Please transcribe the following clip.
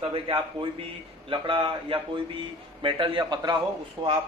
मतलब है कि आप कोई भी लकड़ा या कोई भी मेटल या पतरा हो उसको आप।